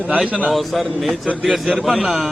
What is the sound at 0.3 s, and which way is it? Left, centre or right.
Speech, right.